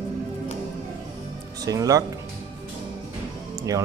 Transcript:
Se unlock. Y.